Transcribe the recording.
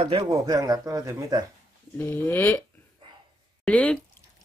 되고 그냥 놔둬도 됩니다. 네.